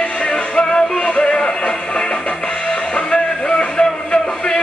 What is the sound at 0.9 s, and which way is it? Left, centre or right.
Music, left.